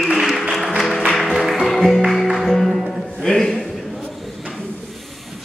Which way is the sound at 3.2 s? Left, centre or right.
Centre.